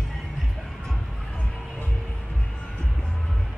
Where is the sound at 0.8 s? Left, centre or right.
Centre.